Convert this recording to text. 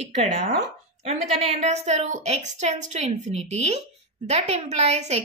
ఇక్కడ అందుకని ఏం రాస్తారు? X tends to infinity, that implies.